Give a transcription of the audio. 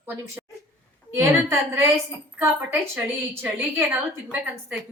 ಒಂದ್ ನಿಮಿಷ. ಏನಂತಂದ್ರೆ ಸಿಕ್ಕಾಪಟ್ಟೆ ಚಳಿ, ಚಳಿಗೆ ಏನಾದ್ರು ತಿನ್ಬೇಕನ್ಸ್ತಾ ಇತ್ತು.